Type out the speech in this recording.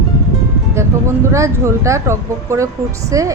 দেখো বন্ধুরা, ঝোলটা টকবক করে ফুটছে।